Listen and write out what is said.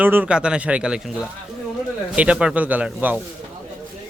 লোডুর কাতানের শাড়ি কালেকশনগুলো। এটা purple colour, wow.